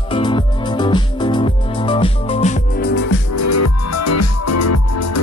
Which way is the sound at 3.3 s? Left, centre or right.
Left.